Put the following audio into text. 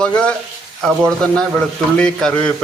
മുളക്, അതുപോലെ തന്നെ വെളുത്തുള്ളി, കറിവേപ്പില.